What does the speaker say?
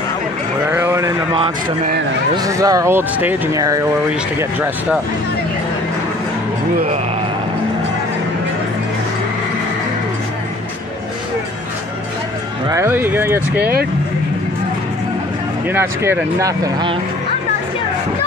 We're going into Monster Manor. This is our old staging area where we used to get dressed up. Riley, you gonna get scared? You're not scared of nothing, huh? I'm not scared of